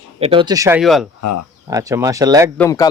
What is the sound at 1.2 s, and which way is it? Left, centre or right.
Speech, left.